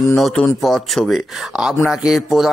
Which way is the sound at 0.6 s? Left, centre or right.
Centre.